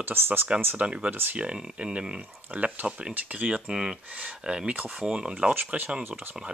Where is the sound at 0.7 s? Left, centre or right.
Right.